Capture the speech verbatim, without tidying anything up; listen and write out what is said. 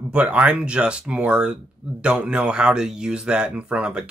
But I'm just more don't know how to use that in front of a